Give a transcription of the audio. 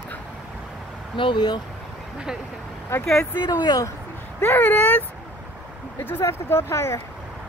No wheel. I can't see the wheel. There it is. It just have to go up higher.